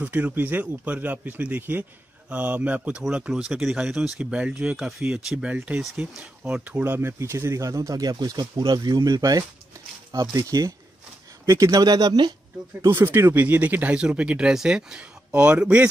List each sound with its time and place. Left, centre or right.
0.0 s speech: right
6.8 s speech: right
11.8 s speech: right
12.9 s speech: right